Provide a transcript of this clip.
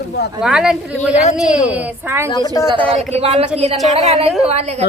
వాలంటీర్లు పోయి అన్ని సాయం చేసిండు కదా వాళ్ళకి. ఏదైనా అడగాలంటే వాళ్ళే కదా.